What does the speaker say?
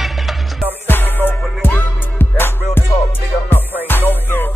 I'm taking over, nigga. That's real talk, nigga. I'm not playing no games.